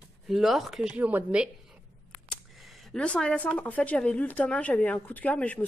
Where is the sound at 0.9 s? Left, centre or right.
Right.